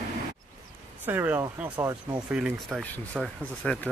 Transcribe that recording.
So here we are outside North Ealing Station. So as I said,